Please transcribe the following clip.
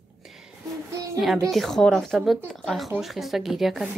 Ин абити хор рафта буд, ай хош хеста гиря кард.